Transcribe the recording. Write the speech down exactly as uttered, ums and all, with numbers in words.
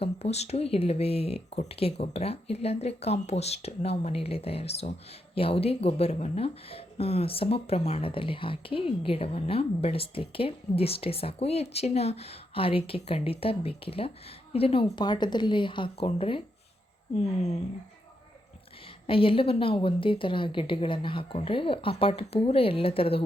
Compost ಇಲ್ಲವೇ ಕೊಟ್ಟಿಗೆ ಗೊಬ್ಬರ, ಇಲ್ಲಾಂದರೆ ಕಾಂಪೋಸ್ಟ್ ನಾವು ಮನೆಯಲ್ಲೇ ತಯಾರಿಸೋ ಯಾವುದೇ ಗೊಬ್ಬರವನ್ನು ಸಮ ಪ್ರಮಾಣದಲ್ಲಿ ಹಾಕಿ ಗಿಡವನ್ನು ಬೆಳೆಸಲಿಕ್ಕೆ ಇದಿಷ್ಟೇ ಸಾಕು. ಹೆಚ್ಚಿನ ಆರೈಕೆ ಖಂಡಿತ ಬೇಕಿಲ್ಲ. ಇದು ನಾವು ಪಾಟದಲ್ಲಿ ಹಾಕ್ಕೊಂಡ್ರೆ ಎಲ್ಲವನ್ನು ಒಂದೇ ಥರ ಗೆಡ್ಡೆಗಳನ್ನು ಹಾಕ್ಕೊಂಡ್ರೆ ಆ ಪಾಟ್ ಪೂರ ಎಲ್ಲ ಥರದ.